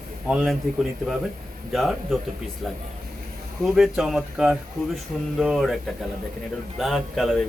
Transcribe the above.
Online থেকেও নিতে পারবেন, যার যত পিস লাগে। খুবই চমৎকার, খুবই সুন্দর একটা কালার দেখেন, এটা ব্ল্যাক কালারের।